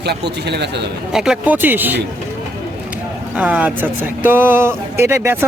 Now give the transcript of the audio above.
1,25,000 হলে বেচা যাবে। 1,25,000? জি। আচ্ছা আচ্ছা, তো এটাই বেচা।